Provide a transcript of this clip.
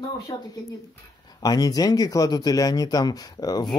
Но все-таки не. Они деньги кладут или они там?